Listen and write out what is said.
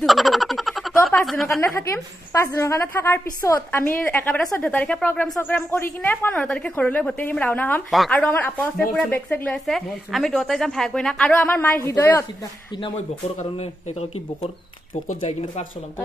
তো 5 দিনৰ কাৰণে থাকিম। 5 দিনৰ কাৰণে থকাৰ পিছত আমি একেবাৰে 14 তাৰিখে প্ৰগ্ৰাম চগ্ৰাম কৰি কিনে 15 তাৰিখে ঘৰলৈ উভতি আহিম, ৰাওনা হ'ম। আৰু আমাৰ আপা আছে, পুৰা বেগ চেগ লৈ আছে। আমি দুয়োটাই যাম ভায়েক বইনাক। আৰু আমাৰ মাই হৃদয়ত সিদিনা মই বকৰ কাৰণে কি বকত যাই কিনে কাৰ চলাম।